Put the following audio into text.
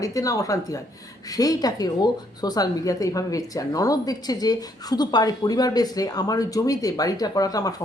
বাড়িতে না অশান্তি হয়, সেইটাকে ও সোশ্যাল মিডিয়াতে এইভাবে বেচছে। আর ননদ দেখছে যে শুধু পরিবার বেচলে আমার ওই জমিতে বাড়িটা করাটা আমার।